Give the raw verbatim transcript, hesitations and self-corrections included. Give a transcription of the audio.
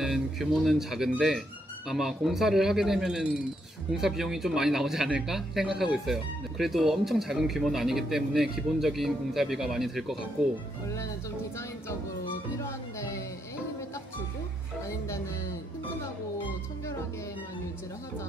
규모는 작은데 아마 공사를 하게 되면은 공사 비용이 좀 많이 나오지 않을까 생각하고 있어요. 그래도 엄청 작은 규모는 아니기 때문에 기본적인 공사비가 많이 들 것 같고, 원래는 좀 디자인적으로 필요한 데에 힘을 딱 주고 아닌 데는 튼튼하고 청결하게만 유지를 하자.